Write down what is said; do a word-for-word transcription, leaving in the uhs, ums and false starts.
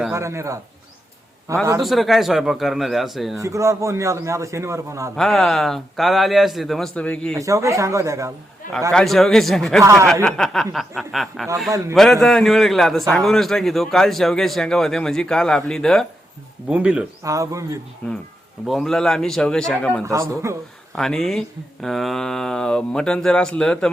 बरं नाही राहत. मग आता दुसरं काय स्वयंपाक करणार आहे असं आहे ना. शुक्रवार पण मी आलो, मी आता शनिवार पण आलो. हा, काल आले असले तर मस्तपैकी. शेवगे सांगा होत्या काल. हा, काल शेवगे शेंगा. हा, काल पाहिलं नाही. बरं तर निवडलं आता सांगूनच टाकी तो. काल शेवग्या शेंगा होत्या म्हणजे काल आपली इथं बोंबील होती. हा, बोंबील. हम्म. बोंबलाला आम्ही शेवग्या शेंगा म्हणत असतो आणि अं, मटण जर असलं तर.